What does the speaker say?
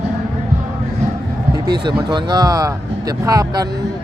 พี่ๆสื่อมวลชนก็เก็บภาพกัน